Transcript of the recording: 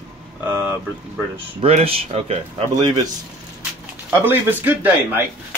British. British? Okay. I believe it's good day, mate.